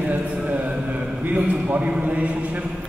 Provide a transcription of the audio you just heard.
At the wheel-to-body relationship.